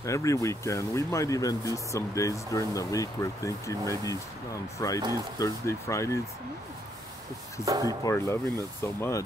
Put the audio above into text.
Every weekend. We might even do some days during the week. We're thinking maybe on Fridays, Thursday, Fridays, because people are loving it so much.